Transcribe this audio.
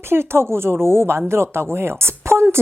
필터 구조로 만들었다고 해요. 스펀지